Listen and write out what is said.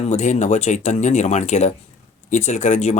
मध्ये नवचैतन्य निर्माण केलं. इचलकरंजी.